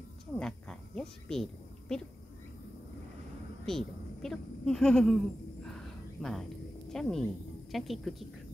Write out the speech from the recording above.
ちゃん仲良し、ピロピロピロピロ。まるちゃん、みーちゃん、キクキク。